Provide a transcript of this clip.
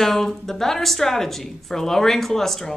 So the better strategy for lowering cholesterol